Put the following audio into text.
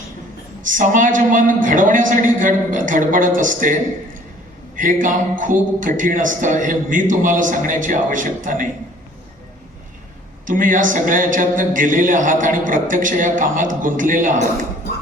समाज मन घडवण्यासाठी धडपडत असते. हे काम खूप कठीण असतं, हे मी तुम्हाला सांगण्याची आवश्यकता नाही. तुम्ही या सगळ्या याच्यातनं गेलेले आहात आणि प्रत्यक्ष या कामात गुंतलेला आहात.